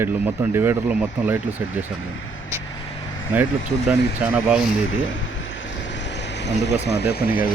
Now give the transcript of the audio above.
మొత్తం డివైడర్లో మొత్తం లైట్లు సెట్ చేశారు. నైట్లో చూడడానికి చాలా బాగుంది ఇది. అందుకోసం అదే పనిగా.